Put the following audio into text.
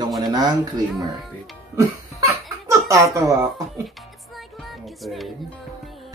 Muna ng creamer. Natatawa ako. Okay.